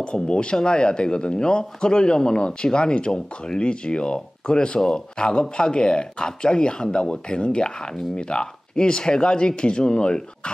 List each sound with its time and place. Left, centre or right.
0.0 s speech: left